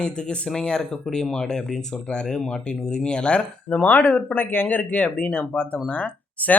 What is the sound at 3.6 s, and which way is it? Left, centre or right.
Speech, left.